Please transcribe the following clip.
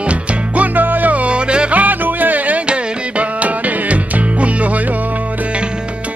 Kundo yo de kanu ye ngeri bane. Kundo yo de.